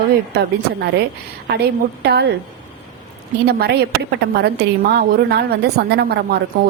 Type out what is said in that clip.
விற்ப அப்படின்னு சொன்னாரு. அடே முட்டாள், இந்த மரம் எப்படிப்பட்ட மரம் தெரியுமா? ஒரு நாள் வந்து சந்தன மரமா இருக்கும்.